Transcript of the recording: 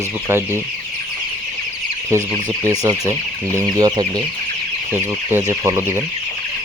Facebook ID, Facebook যে page আছে link দেওয়া থাকবে, ফেসবুক পেজে ফলো দিবেন।